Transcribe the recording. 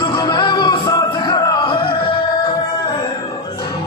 में वो साथ खड़ा है।